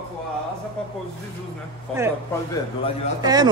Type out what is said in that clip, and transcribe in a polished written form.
A asa pra pôr os bizus, né? Falta, pode ver, do lado de lá tá. É, não.